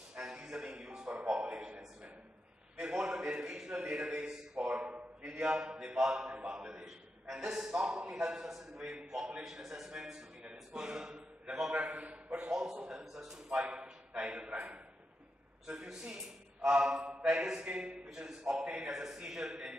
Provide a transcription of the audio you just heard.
and these are being used for a population estimate. We hold a regional database for India, Nepal, and Bangladesh. And this not only helps us in doing population assessments, looking at dispersal, demography, but also helps us to fight tiger crime. So if you see tiger skin, which is obtained as a seizure in